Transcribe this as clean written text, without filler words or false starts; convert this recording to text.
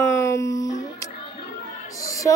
So.